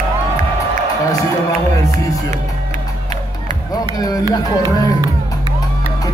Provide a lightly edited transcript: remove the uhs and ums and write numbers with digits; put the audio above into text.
Va a decir yo no hago ejercicio. No, que deberías correr.